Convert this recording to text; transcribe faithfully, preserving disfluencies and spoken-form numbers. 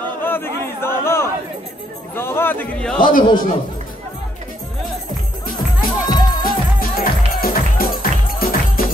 Hadi hoşuna.